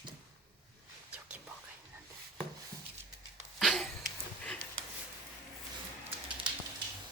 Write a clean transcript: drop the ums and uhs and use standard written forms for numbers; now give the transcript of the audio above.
여기 뭐가 있는데?